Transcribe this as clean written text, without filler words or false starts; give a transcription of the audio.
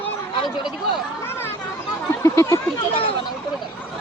আরো জোরে দিব? নিচে তাকাবা না, উপরে তাকাবা।